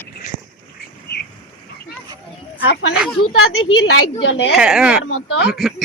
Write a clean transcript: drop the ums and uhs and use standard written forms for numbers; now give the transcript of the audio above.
আফানের জুতা দেখি লাইট জ্বলে হ্যাঁ। মতো।